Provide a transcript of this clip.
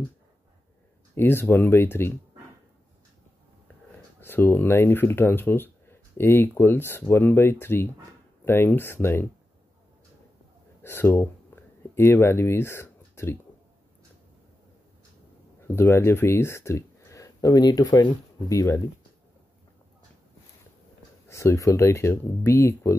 Is 1 by 3. So 9 if you transpose, A equals 1 by 3 times 9. So A value is 3. So the value of A is 3. Now we need to find B value. So if we'll write here, B equals